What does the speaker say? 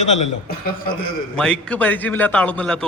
അതല്ലല്ലോ, മൈക്ക് പരിചയമില്ലാത്ത ആളൊന്നുമല്ല.